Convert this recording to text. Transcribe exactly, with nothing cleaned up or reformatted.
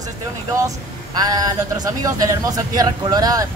Este uno y dos a nuestros amigos de la hermosa Tierra Colorada.